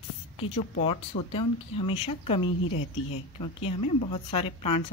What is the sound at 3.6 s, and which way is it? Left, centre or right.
Speech, left.